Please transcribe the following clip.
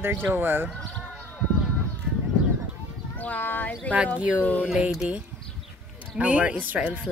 Brother Joel. Wow, Baguio lady. Me? Our Israel.